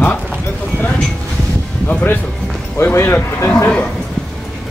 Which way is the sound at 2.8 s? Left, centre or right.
Left.